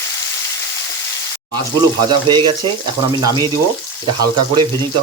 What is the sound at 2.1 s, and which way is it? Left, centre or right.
Speech, centre.